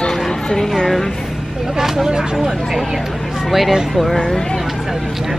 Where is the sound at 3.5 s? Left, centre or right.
Centre.